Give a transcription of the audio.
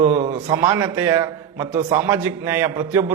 ಸಮಾನತೆಯ ಮತ್ತು ಸಾಮಾಜಿಕ ನ್ಯಾಯ ಪ್ರತಿಯೊಬ್ಬರು.